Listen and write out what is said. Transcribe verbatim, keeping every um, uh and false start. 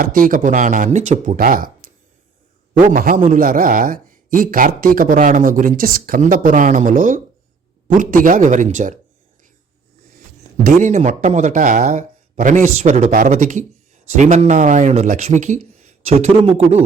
కార్తీక పురాణాన్ని చెప్పుట. ఓ మహామునులారా, ఈ కార్తీక పురాణము గురించి స్కంద పురాణములో పూర్తిగా వివరించారు. దీనిని మొట్టమొదట పరమేశ్వరుడు పార్వతికి, శ్రీమన్నారాయణుడు లక్ష్మికి, చతుర్ముఖుడు.